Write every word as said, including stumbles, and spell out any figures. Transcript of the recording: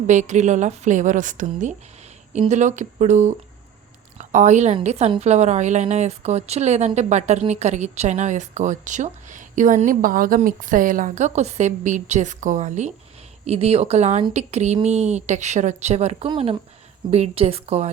బేకరీలోలా flavour వస్తుంది. ఇందులోకి ఇప్పుడు ఆయిల్ అండి, సన్ఫ్లవర్ ఆయిల్ అయినా వేసుకోవచ్చు, లేదంటే బటర్ని కరిగించైనా వేసుకోవచ్చు. ఇవన్నీ బాగా మిక్స్ అయ్యేలాగా కొద్దిసేపు బీట్ చేసుకోవాలి. ఇది ఒకలాంటి క్రీమీ టెక్స్చర్ వచ్చే వరకు మనం బీట్ చేసుకోవాలి.